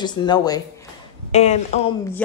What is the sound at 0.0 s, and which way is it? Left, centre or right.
A woman's voice, centre.